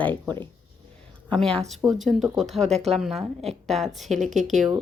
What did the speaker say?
তাই করে। আমি আজ পর্যন্ত কোথাও দেখলাম না একটা ছেলেকে কেউ।